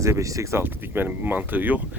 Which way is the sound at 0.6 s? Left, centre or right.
Right.